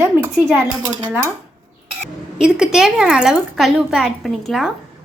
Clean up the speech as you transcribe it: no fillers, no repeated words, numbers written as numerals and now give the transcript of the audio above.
Mixie ஜாரில் போட்டுடலாம். இதுக்கு தேவையான அளவுக்கு கல் உப்பு ஆட் பண்ணிக்கலாம்.